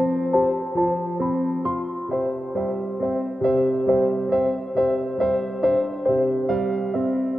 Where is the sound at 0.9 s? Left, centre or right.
Right.